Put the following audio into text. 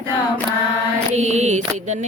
તમારી. સિદ્ધને.